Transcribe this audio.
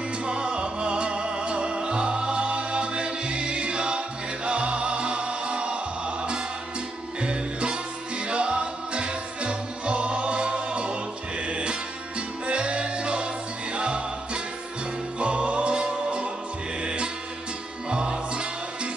Mamá, para venir a quedar en los tirantes de un coche, en los tirantes de un coche. Pasa.